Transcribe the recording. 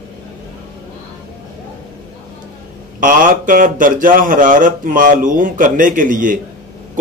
आग का दर्जा हरारत मालूम करने के लिए।